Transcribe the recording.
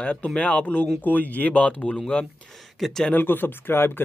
तो मैं आप लोगों को ये बात बोलूँगा कि चैनल को सब्सक्राइब।